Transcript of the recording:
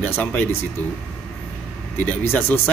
Tidak sampai di situ, tidak bisa selesai.